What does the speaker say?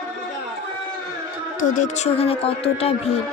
তো দেখছো ওখানে কতটা ভিড়।